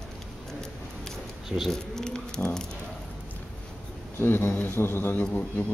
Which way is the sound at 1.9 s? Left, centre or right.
Centre.